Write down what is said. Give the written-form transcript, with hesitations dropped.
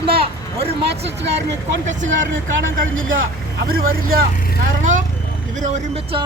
ഒരു മാർക്സിസ്റ്റുകാരന് കോൺഗ്രസുകാരന് കാണാൻ കഴിഞ്ഞില്ല. അവർ വരില്ല. കാരണം ഇവരെ ഒരുമിച്ചാണ്.